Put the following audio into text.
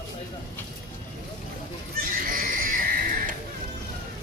(no speech)